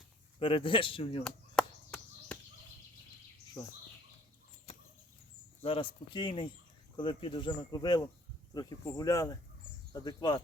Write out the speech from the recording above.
Передище в нього. Що? Зараз спокійний, коли піде вже на кобилу, трохи погуляли, адекватно.